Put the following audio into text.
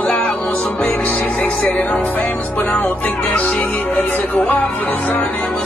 Lie, I want some bigger shit. They say that I'm famous, but I don't think that shit hit. It took a while for designing.